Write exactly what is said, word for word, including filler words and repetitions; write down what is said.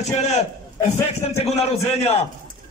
Przyjaciele, efektem tego narodzenia.